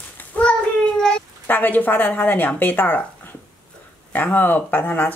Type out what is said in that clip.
大概就发到它的2倍大了，然后把它拿。